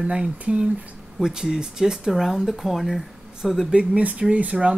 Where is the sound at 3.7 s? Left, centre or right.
Right.